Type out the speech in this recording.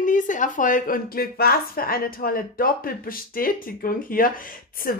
Genieße Erfolg und Glück. Was für eine tolle Doppelbestätigung hier.